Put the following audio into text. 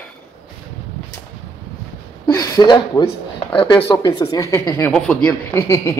Feia coisa. Aí a pessoa pensa assim, vou foder.